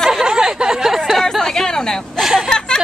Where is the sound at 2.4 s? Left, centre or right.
Centre.